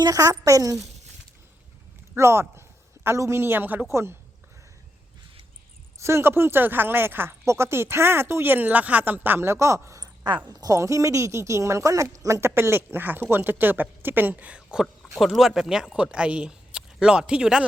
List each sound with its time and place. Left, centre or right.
0.0 s a woman's voice: right
2.1 s a sound: right
3.2 s speech: right
3.8 s a woman's voice: right
6.0 s speech: right
7.4 s speech: right
9.5 s speech: right
10.5 s a woman's voice: right
10.8 s speech: right
12.4 s speech: right; by 17.7 s centre